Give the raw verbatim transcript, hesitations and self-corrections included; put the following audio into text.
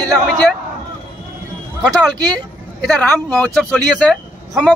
জিলা সমিতিয়ে। কথা হ'ল কি, এতিয়া ৰাম মহোৎসৱ চলি আছে। সমগ্ৰ।